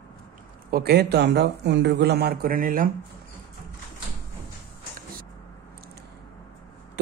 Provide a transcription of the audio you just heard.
ওকে, তো আমরা উইন্ডোগুলো মার্ক করে নিলাম।